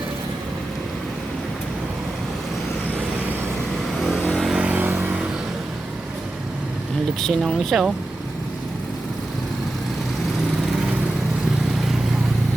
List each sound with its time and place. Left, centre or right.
4.3 s vehicle: centre
4.5 s vehicle: centre
4.8 s vehicle: right
7.2 s speech: centre